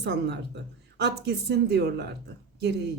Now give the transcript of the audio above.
İnsanlardı. At gitsin diyorlardı. Gereği.